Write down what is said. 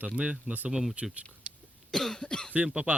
Та ми на самому чубчику. Всім па-па!